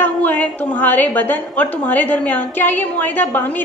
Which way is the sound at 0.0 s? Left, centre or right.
Left.